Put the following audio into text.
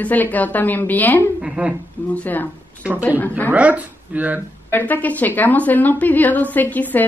Ese le quedó también bien. O sea, súper. Ahorita que checamos, él no pidió 2XL.